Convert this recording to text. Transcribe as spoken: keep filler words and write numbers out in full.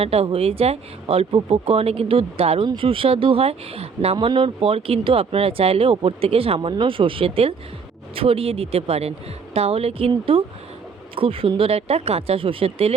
হয়ে যায়। অল্প উপকরণে কিন্তু দারুণ সুস্বাদু হয়। নামানোর পর কিন্তু আপনারা চাইলে ওপর থেকে সামান্য সর্ষে তেল ছড়িয়ে দিতে পারেন, তাহলে কিন্তু খুব সুন্দর একটা কাঁচা সর্ষের তেলে।